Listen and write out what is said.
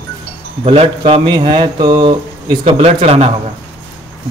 Blood कमी है तो इसका ब्लड चढ़ाना होगा।